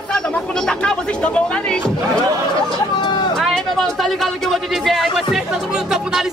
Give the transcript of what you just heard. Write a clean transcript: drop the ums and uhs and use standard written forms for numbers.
Mas quando tacar, vocês tampam o nariz. Aí, meu mano, tá ligado o que eu vou te dizer? Aí vocês, todo mundo tampa o nariz.